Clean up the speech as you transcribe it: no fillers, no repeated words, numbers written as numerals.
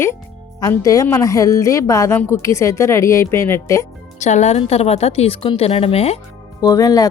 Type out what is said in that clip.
అంతే, మన హెల్దీ బాదం కుకీస్ అయితే రెడీ అయిపోయినట్టే. చల్లారిన తర్వాత తీసుకుని తినడమే. ఓవెన్.